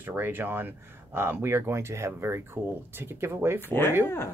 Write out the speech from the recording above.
To rage on. We are going to have a very cool ticket giveaway for you.